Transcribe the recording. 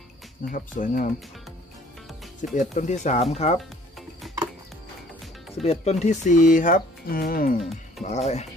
นะครับ สวยงาม 11 ต้นที่ 3 ครับ 11 ต้นที่ 4 ครับ ไป